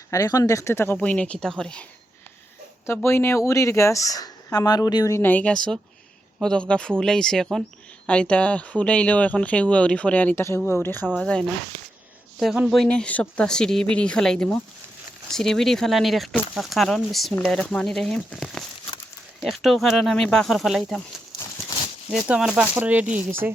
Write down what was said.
আর এখন দেখতে থাকো বইনে কিতা করে। তো বইনে উড়ির গাছ, আমার উড়ি উড়ি নাই গাছও, ও দরকার ফুল আইছে এখন। আর ইটা ফুল আইলেও এখন খেউয়া উড়ি পরে, আর ইটা খেউয়া উড়ি খাওয়া যায় না। তো এখন বইনে সপ্তাহ সিঁড়ি বিড়ি ফেলাই দিব। সিঁড়ি বিড়ি ফেলানির একটু কারণ, বিসমিল্লাহির রহমানির রহিম, একটু কারণ আমি বাখর ফেলাইতাম, যেহেতু আমার বাখর রেডি হয়ে গেছে।